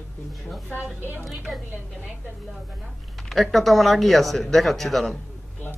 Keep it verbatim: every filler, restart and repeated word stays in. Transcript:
Sir, এই দুইটা দিলেন কেন? একটা দিলে হবে না? একটা তো আমার আগেই আছে, দেখাচ্ছি দাঁড়ান।